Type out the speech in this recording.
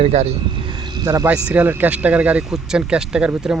গাড়ি। যারা 22 সিরিয়ালের ক্যাশ টাকার গাড়ি খুঁজছেন, ক্যাশ টাকার ভিতরে।